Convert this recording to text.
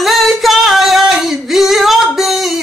Alaika ya ibi Rabbi.